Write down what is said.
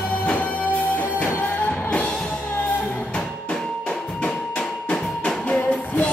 Yes.